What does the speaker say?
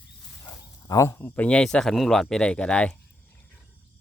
เอาไปไงซะขันมึงหลอดไปได้ก็ได้